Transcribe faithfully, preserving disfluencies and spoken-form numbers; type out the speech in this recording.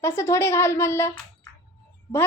तसं थोडे घाल म्हणलं. भर.